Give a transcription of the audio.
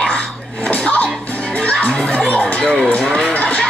No, huh?